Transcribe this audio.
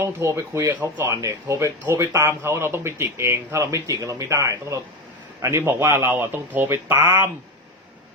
ต้องโทรไปคุยกับเขาก่อนเนี่ยโทรไปตามเขาเราต้องไปจิกเอง ถ้าเราไม่จิกเราไม่ได้ ต้องเรา อันนี้บอกว่าเราอ่ะต้องโทรไปตาม